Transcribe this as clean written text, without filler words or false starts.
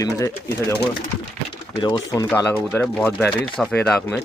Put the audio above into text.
में से इसे देखो, ये देखो सुन काला कबूतर है, बहुत बेहतरीन, सफ़ेद आँख में।